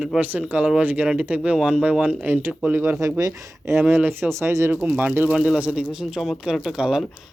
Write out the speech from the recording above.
100% colour wash guarantee থাকবে, 1 by 1 intact পলি করা থাকবে। M L XL size, এরকম বান্ডেল বান্ডেল আছে, দেখতে পাচ্ছেন চমৎকার একটা কালার।